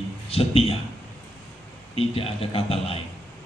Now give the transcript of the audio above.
Setia. Tidak ada kata lain.